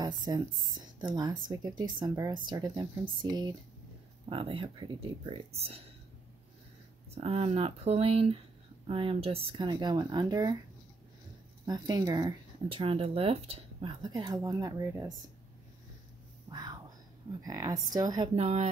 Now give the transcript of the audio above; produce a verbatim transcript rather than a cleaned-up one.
Since the last week of December, I started them from seed. Wow, they have pretty deep roots. So I'm not pulling. I am just kind of going under my finger and trying to lift. Wow, look at how long that root is. Wow. Okay, I still have not.